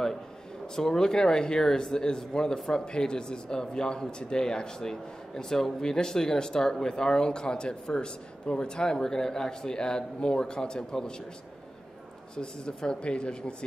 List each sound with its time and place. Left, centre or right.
0.7 s speech: centre
12.4 s speech: left